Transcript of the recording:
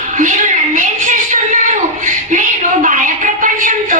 మీరు నన్నేం చేస్తున్నారు? నేను బాహ్య ప్రపంచంతో.